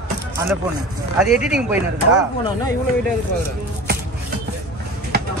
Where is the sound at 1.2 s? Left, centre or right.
Centre.